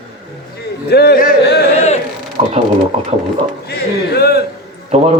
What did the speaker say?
কথা বলো, কথা বলো। তোমার।